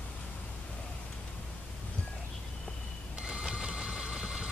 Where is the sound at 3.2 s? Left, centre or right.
Right.